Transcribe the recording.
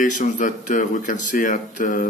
That we can see at